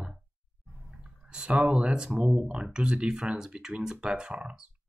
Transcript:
So let's move on to the difference between the platforms.